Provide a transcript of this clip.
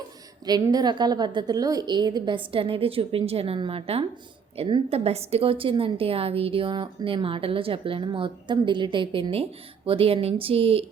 రెండు రకాల పద్ధతుల్లో ఏది బెస్ట్ అనేది చూపించాను అనమాట. ఎంత బెస్ట్గా వచ్చిందంటే ఆ వీడియో నేను మాటల్లో చెప్పలేను. మొత్తం డిలీట్ అయిపోయింది. ఉదయం నుంచి.